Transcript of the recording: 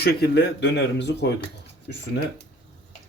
Bu şekilde dönerimizi koyduk. Üstüne.